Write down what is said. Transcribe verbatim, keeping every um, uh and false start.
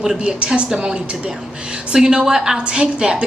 To be a testimony to them. So you know what? I'll take that.